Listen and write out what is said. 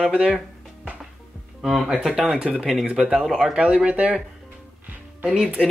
Over there. I took down like two of the paintings, but that little art gallery right there, it needs